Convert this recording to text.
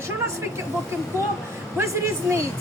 Що у нас виконком без різниці.